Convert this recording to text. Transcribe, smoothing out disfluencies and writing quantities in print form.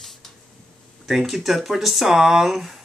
Thank you, Tet, for the song.